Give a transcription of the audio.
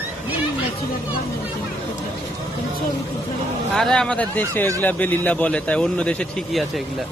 আরে আমাদের দেশে এগুলা বেলিল্লা বলে, তাই অন্য দেশে ঠিকই আছে এগুলা।